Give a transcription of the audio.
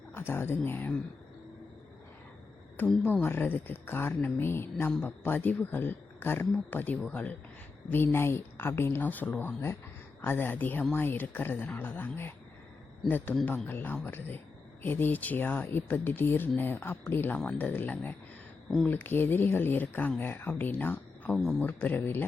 அதாவதுங்க, துன்பம் வர்றதுக்கு காரணமே நம்ம பதிவுகள், கர்ம பதிவுகள், வினை அப்படின்லாம் சொல்லுவாங்க. அது அதிகமாக இருக்கிறதுனால தாங்க இந்த துன்பங்கள்லாம் வருது. எதேச்சியாக இப்போ திடீர்னு அப்படிலாம் வந்தது இல்லைங்க. உங்களுக்கு எதிரிகள் இருக்காங்க அப்படின்னா அவங்க முற்பிறவியில்.